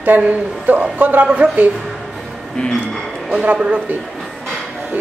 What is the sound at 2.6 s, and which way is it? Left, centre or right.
Speech, left.